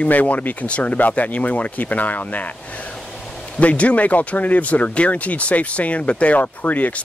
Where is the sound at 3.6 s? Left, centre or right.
Left.